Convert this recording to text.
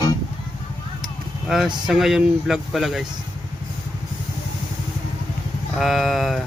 Sa ngayon vlog pala guys.